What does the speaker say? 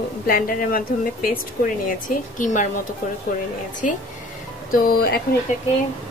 ব্লেন্ডারের মাধ্যমে পেস্ট করে নিয়েছি, কিমার মতো করে করে নিয়েছি। তো এখন এটাকে